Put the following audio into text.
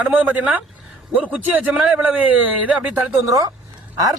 நடும்போது பார்த்தீங்கன்னா ஒரு குச்சி வச்சோம்னாலே இவ்வளவு இது அப்படியே தழுத்து வந்துடும்.